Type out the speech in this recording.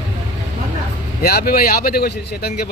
यहाँ पे भाई, यहाँ पे देखो, शैतान के.